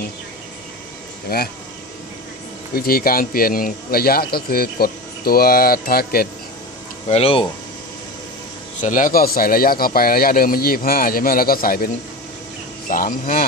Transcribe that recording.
เห็นไหม วิธีการเปลี่ยนระยะก็คือกดตัว target value เสร็จแล้วก็ใส่ระยะเข้าไประยะเดิมมัน 25 ใช่ไหมแล้วก็ใส่เป็น 35